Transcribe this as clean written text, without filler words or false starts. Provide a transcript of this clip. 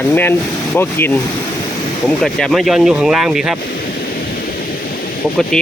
แม่นบ่กิน ผมก็จะมาย่อนอยู่ข้างล่างพี่ครับ ปกติ